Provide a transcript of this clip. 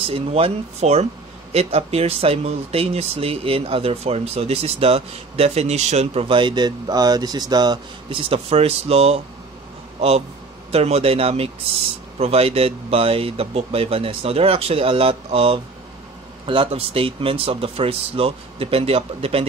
In one form, it appears simultaneously in other forms. So this is the definition provided. This is the first law of thermodynamics provided by the book by Van Ness. Now there are actually a lot of statements of the first law depending.